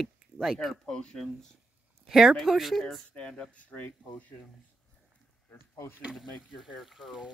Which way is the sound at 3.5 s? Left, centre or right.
Left.